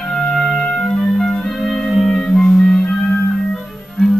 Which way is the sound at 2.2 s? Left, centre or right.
Centre.